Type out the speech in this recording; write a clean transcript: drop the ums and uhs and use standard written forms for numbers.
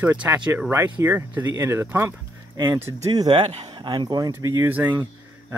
To attach it right here to the end of the pump, and to do that, I'm going to be using